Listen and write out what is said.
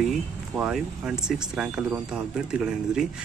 3, 5 and 6 ರ್ಯಾಂಕಲ್ಲಿರುವಂತಹ ಅಭ್ಯರ್ಥಿಗಳೇನಿದ್ರಿ.